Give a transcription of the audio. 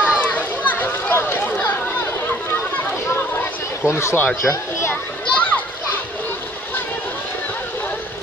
Go on the slide, yeah? Yeah.